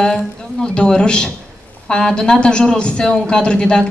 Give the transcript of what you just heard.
Domnul Doruș a adunat în jurul său un cadru didactic.